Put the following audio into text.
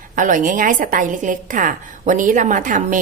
อร่อยง่ายๆสไตล์เล็กๆค่ะ วันนี้เรามาทำเม